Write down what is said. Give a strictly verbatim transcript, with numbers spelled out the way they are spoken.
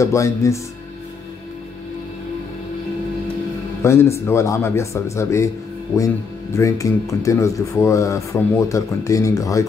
Blindness. Blindness اللي هو العمى بيحصل بسبب إيه؟ When drinking continuously for, from water containing high.